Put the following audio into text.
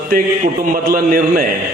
प्रत्येक कुटुंबातला निर्णय.